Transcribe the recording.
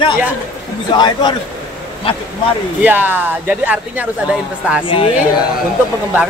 Ya. Pengusaha itu harus masuk kemari. Iya, jadi artinya harus ada investasi untuk pengembangan.